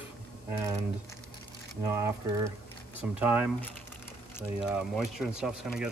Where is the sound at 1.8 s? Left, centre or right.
Centre.